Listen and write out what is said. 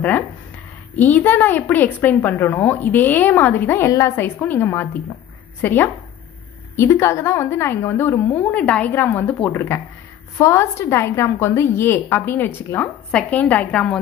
இதை நான் எப்படி எக்ஸ்பிளைன் பண்ணுறேனோ இதே மாதிரி தான் எல்லா சைஸ்க்கும் நீங்கள் மாற்றிக்கணும், சரியா? இதுக்காக தான் வந்து நான் இங்கே வந்து ஒரு 3 டயக்ராம் வந்து போட்டிருக்கேன். ஃபர்ஸ்ட் டயக்ராமுக்கு வந்து ஏ அப்படின்னு வச்சுக்கலாம். Second diagram.